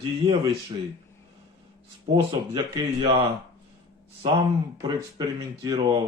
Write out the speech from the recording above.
Найдієвіший спосіб, який я сам проекспериментував.